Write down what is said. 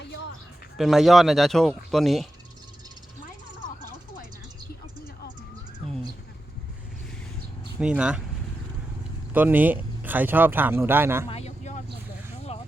ยอด เป็นไม้ยอดนะจ๊ะโชคต้นนี้ ไม้หน่อเขาสวยนะที่เอาเพิ่งจะออกใหม่ นี่นะ ต้นนี้ใครชอบถามหนูได้นะ ไม้ยกยอดหมดเลยต้องรอ